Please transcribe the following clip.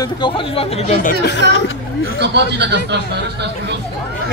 Tylko chodzić ładnie wyglądać. Tylko Pati taka straszna, reszta jest w porządku.